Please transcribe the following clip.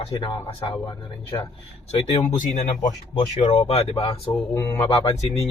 Kasi nakakasawa na rin siya. So ito yung busina ng Bosch Europa, 'di ba? So kung mapapansin niyo